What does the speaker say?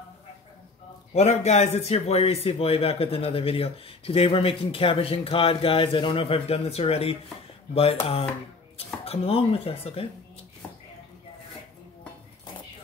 What up, guys? It's your boy Reese Boy back with another video. Today we're making cabbage and cod, guys. I don't know if I've done this already, but come along with us, okay?